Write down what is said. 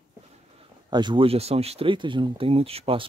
As ruas já são estreitas, não tem muito espaço.